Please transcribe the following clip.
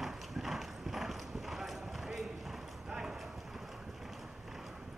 Dai, 13, dai.